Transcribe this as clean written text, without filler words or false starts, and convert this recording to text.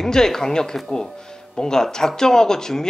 굉장히 강력했고 뭔가 작정하고 준비.